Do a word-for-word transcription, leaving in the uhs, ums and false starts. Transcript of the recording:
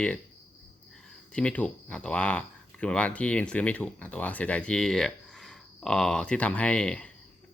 ที่ไม่ถูกนะแต่ว่าคือหมายว่าที่ซื้อไม่ถูกนะแต่ว่าเสียใจที่ เอ่อที่ทำให้